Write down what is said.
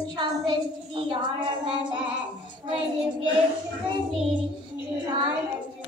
Trumpets to be honored by men. When you give to the needy, do not.